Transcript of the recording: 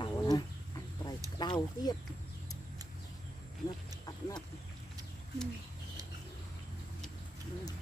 ណាត្រីក្តៅទៀតណាត់អត់ណាត់។